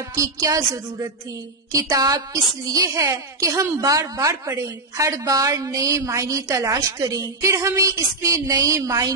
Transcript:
की क्या जरूरत थी? किताब इसलिए है कि हम बार बार पढ़ें, हर बार नए मायने तलाश करें, फिर हमें इसमें नए मायने।